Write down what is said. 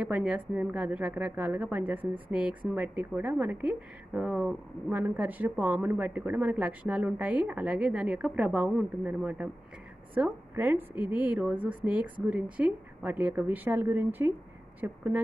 పనిచేస్తుంది అని కాదు, రకరకాలుగా పనిచేస్తుంది. స్నేక్స్ని బట్టి కూడా మనకి మనం కరిచిన పాముని బట్టి కూడా మనకి లక్షణాలు ఉంటాయి, అలాగే దాని యొక్క ప్రభావం ఉంటుందన్నమాట. సో ఫ్రెండ్స్, ఇది ఈరోజు స్నేక్స్ గురించి, వాటి యొక్క విషయాల గురించి చెప్పుకున్నాం.